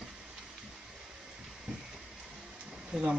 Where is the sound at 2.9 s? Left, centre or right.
Centre.